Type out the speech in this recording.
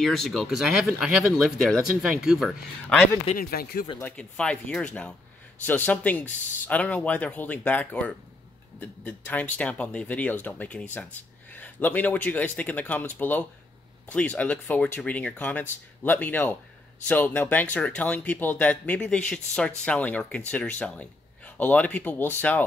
Years ago, because I haven't lived there. That's in Vancouver. I haven't been in Vancouver like in 5 years now. So something's, I don't know why they're holding back, or the timestamp on the videos don't make any sense. Let me know what you guys think in the comments below. Please, I look forward to reading your comments. Let me know. So now banks are telling people that maybe they should start selling or consider selling. A lot of people will sell.